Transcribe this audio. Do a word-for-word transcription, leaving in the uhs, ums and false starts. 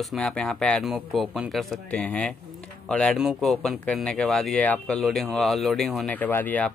उसमें आप यहाँ पे एडमॉब को ओपन कर सकते हैं और एडमॉब को ओपन करने के बाद ये आपका लोडिंग होगा और लोडिंग होने के बाद ये आप।